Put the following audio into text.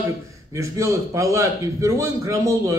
Меж белых палат, не впервые крамолу.